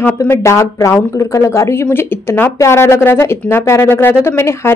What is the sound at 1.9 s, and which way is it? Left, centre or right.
A woman's voice, left.